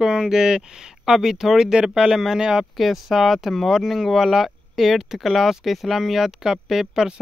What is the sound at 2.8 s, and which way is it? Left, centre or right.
Speech, centre.